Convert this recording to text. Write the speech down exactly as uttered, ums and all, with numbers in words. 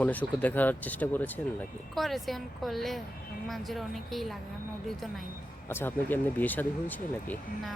মনে সুখ দেখার চেষ্টা করেছেন নাকি? করেছে, এখন করলে মানুষের অনেকেই লাগে, এখন ওটাই তো নাই। আচ্ছা, আপনি কি এমনি বিয়ে শাদী হয়েছে নাকি? না।